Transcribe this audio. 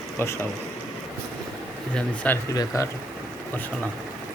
বসাবো। এই যে আমি সার্কিট ব্রেকার বসালাম।